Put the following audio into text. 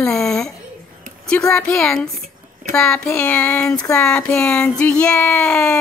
Do clap hands. Clap hands, clap hands, do yay!